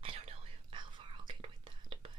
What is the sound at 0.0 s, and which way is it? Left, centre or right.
Whispering, right.